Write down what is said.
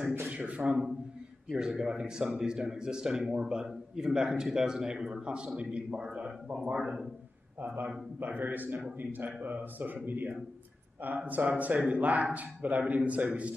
Same picture from years ago. I think some of these don't exist anymore, but even back in 2008, we were constantly being bombarded by various networking type of social media. And so I would say we lacked, but I would even say we